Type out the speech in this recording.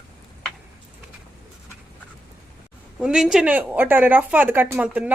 ಒಂದು ಇಂಚನೆ ಒಟ್ಟಾರೆ ರಫ್ ಅದು ಕಟ್ ಮಲ್ತಂಡ.